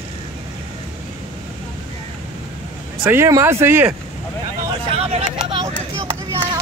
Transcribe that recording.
सही है माँ, सही है।